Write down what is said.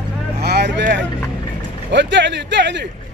عارف ودعني دعني.